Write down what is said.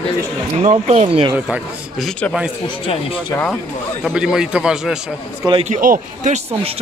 No pewnie, że tak. Życzę Państwu szczęścia. To byli moi towarzysze z kolejki. O, też są szczęśliwi.